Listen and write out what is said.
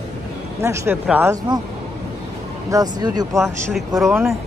Nešto je prazno. Da li se ljudi uplašili korone?